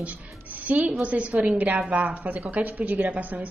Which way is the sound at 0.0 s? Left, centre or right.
Right.